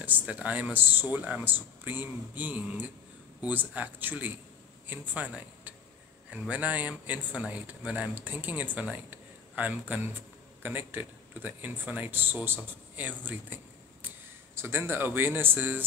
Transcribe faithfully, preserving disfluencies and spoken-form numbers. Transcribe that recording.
That I am a soul, I am a supreme being who is actually infinite. And when I am infinite, when I am thinking infinite, I am con- connected to the infinite source of everything. So then the awareness is